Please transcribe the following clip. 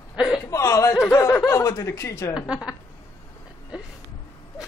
Come on, let's go over to the kitchen.